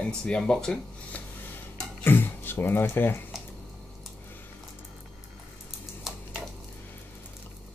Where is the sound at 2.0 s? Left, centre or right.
Left.